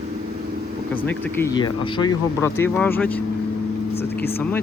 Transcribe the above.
Показник такий є. А що його брати важать? Це такий самець.